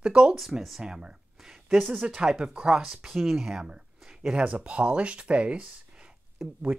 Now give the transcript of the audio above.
The goldsmith's hammer. This is a type of cross peen hammer. It has a polished face, which